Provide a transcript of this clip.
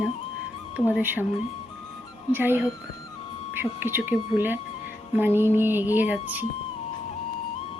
না তোমাদের সামনে। যাই হোক, সব কিছুকে ভুলে মানিয়ে নিয়ে এগিয়ে যাচ্ছি।